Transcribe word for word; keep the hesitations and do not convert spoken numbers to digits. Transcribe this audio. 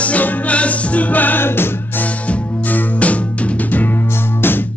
Show must stupid.